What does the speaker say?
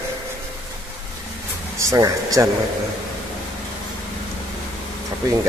Setengah jam tapi enggak.